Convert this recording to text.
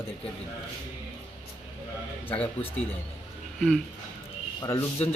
আমাদেরকে জায়গায় পুষতেই দেয় না। ওরা লোকজন।